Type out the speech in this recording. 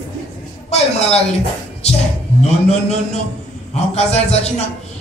बायल म्हणा लागली, छे, no no no no, हांव काजार जाची ना.